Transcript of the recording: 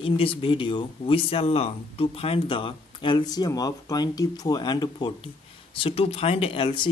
In this video, we shall learn to find the LCM of 24 and 40. So to find LCM,